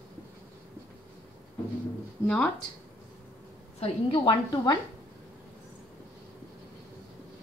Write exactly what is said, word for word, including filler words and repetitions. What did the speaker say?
Not, sorry, இங்கே one to one.